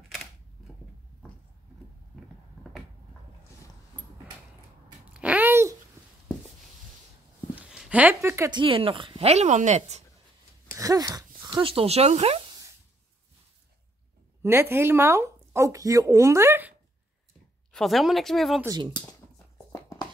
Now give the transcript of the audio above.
Hey. Heb ik het hier nog helemaal net gestofzogen? Net helemaal. Ook hieronder. Valt helemaal niks meer van te zien.